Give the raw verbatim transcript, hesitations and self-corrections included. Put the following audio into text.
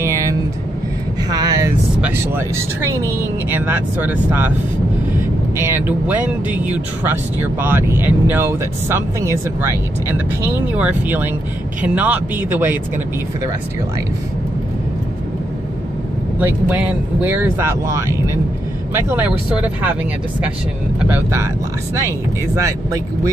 And has specialized training and that sort of stuff. And when do you trust your body and know that something isn't right and the pain you are feeling cannot be the way it's gonna be for the rest of your life? Like when, where is that line? And Michael and I were sort of having a discussion about that last night. Is that like, where